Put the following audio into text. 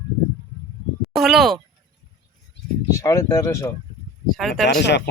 হলো? 1350। 1350।